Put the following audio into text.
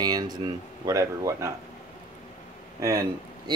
Fans and whatever, whatnot. And